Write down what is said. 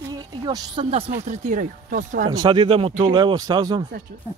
I još sad nas maltretiraju. To stvarno. Sad idemo tu levo stazom.